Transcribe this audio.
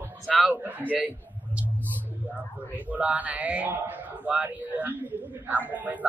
Sao? Có chuyện gì? Vừa bị cô la này, qua đi làm một bên.